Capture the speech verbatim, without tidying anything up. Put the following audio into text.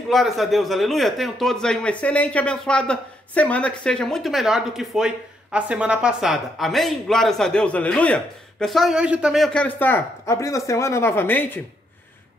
Glórias a Deus, aleluia. Tenham todos aí uma excelente e abençoada semana, que seja muito melhor do que foi a semana passada. Amém? Glórias a Deus, aleluia. Pessoal, e hoje também eu quero estar abrindo a semana novamente.